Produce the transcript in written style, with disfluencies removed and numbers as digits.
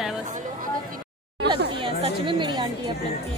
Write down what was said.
है बस। लगती है सच में मेरी आंटी अब लगती है।